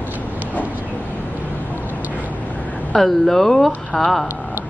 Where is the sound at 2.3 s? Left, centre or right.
Left.